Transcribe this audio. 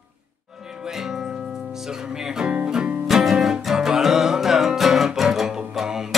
Oh, dude, wait. So from here.